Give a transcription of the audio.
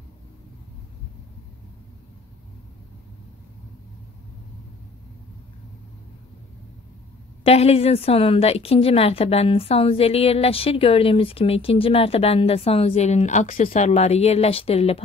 Dəhlizin sonunda ikinci mərtəbənin sanuzeli yerləşir. Gördüyümüz kimi ikinci mərtəbənin də sanuzelinin aksesuarları yerləşdirilib.